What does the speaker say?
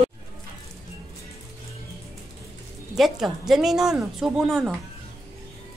Get ka. Diyan may nono. Subo nono.